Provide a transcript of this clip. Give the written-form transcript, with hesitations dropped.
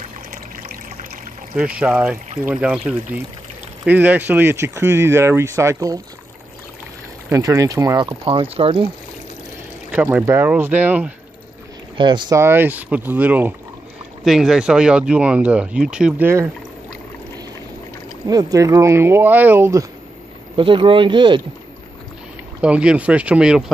They're shy. He went down to the deep. This is actually a jacuzzi that I recycled and turned into my aquaponics garden. Cut my barrels down, half size, put the little things I saw y'all do on the YouTube there. Look, they're growing wild, but they're growing good. So I'm getting fresh tomato plants.